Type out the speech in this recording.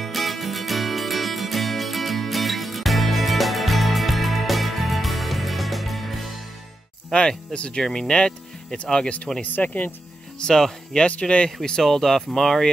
Hi, this is Jeremy Nett. It's August 22nd. So yesterday we sold off Mario.